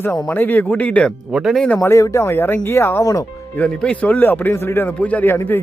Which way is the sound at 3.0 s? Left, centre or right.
Left.